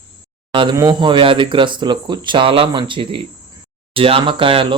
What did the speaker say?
మధుమేహ వ్యాధిగ్రస్తులకు చాలా మంచిది. జామకాయలో.